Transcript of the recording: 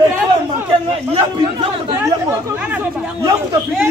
Manke nga ya.